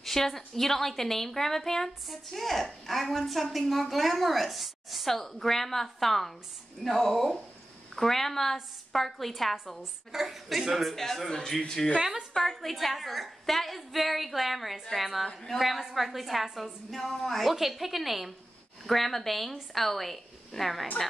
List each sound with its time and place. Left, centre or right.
0.0 s a woman's voice: centre